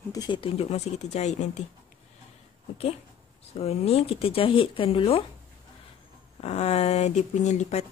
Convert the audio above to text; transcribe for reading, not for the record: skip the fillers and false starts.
Nanti saya tunjuk masa kita jahit nanti. Okey. So ini kita jahitkan dulu dia punya lipatan.